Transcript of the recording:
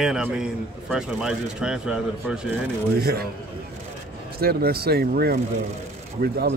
And I mean, the freshman might just transfer after the first year anyway. Yeah. So. Instead of that same rim, though, with all the